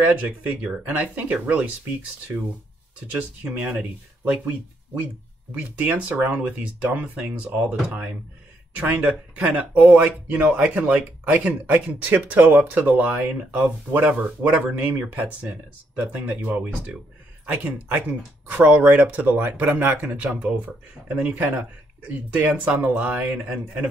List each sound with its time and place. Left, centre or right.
0.0 s speech: centre
3.4 s speech: centre